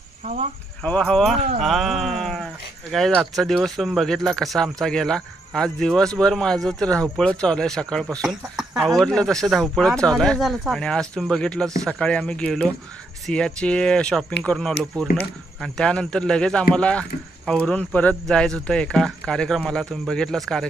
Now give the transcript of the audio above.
हवा. हवा हवा. हा काय, आजचा दिवस तुम्ही बघितला कसा आमचा गेला. आज दिवसभर माझं तर धावपळच चालू आहे. सकाळपासून आवरलं तसं धावपळच चालू आहे. आणि आज तुम्ही बघितलं, सकाळी आम्ही गेलो, सियाची शॉपिंग करून आलो पूर्ण आणि त्यानंतर लगेच आम्हाला आवरून परत जायचं होतं एका कार्यक्रमाला. तुम्ही बघितलाच कार्यक्रम.